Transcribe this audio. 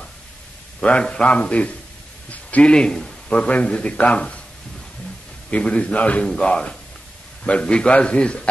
Where from this stealing propensity comes, if it is not in God. But because he is